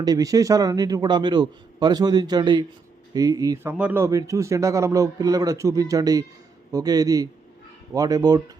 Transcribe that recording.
విశేషాలన్నింటినీ కూడా మీరు పరిశోధించండి. ఈ సమ్మర్లో మీరు చూసి ఎండాకాలంలో పిల్లలు కూడా చూపించండి. ఓకే, ఇది what about.